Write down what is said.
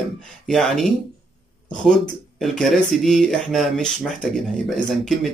يعني خد الكراسي دي إحنا مش محتاجينها. يبقى إذا كلمة.